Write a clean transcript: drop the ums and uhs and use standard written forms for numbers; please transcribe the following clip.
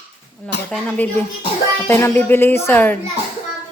Wala, patay ng baby. Patay ng baby lizard.